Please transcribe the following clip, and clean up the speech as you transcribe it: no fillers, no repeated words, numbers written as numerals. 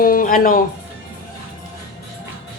Ano.